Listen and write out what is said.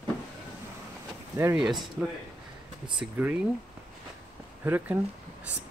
There he is. Look, it's a green Hurricane.